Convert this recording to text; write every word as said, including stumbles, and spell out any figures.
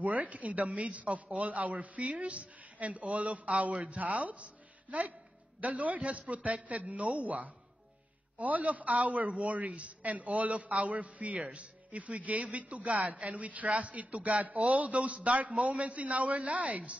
Work in the midst of all our fears and all of our doubts. Like the Lord has protected Noah. All of our worries and all of our fears, if we gave it to God and we trust it to God, all those dark moments in our lives,